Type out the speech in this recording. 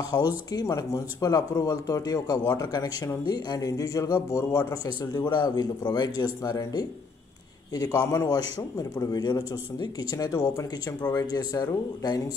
హౌస్కి మనకు municipal approval తోటి ఒక వాటర్ కనెక్షన్ ఉంది. అండ్ ఇండివిజువల్గా bore water facility కూడా వీళ్ళు ప్రొవైడ్ చేస్తున్నారండి. ఇది కామన్ వాష్రూమ్, మీరు ఇప్పుడు వీడియోలో చూస్తుంది. కిచెన్ అయితే open kitchen provide చేశారు. డైనింగ్.